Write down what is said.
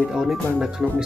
វីដេអូនេះបាននៅក្នុង